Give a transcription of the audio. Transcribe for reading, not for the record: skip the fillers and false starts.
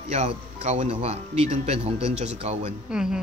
要高温的话，绿灯变红灯就是高温。